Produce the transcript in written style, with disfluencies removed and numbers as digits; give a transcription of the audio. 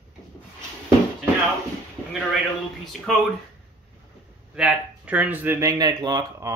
So now I'm going to write a little piece of code that turns the magnetic lock